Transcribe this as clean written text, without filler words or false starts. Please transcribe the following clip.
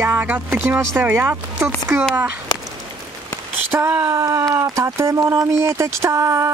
や、上がってきましたよ。やっと着くわ。来たー、建物見えてきた。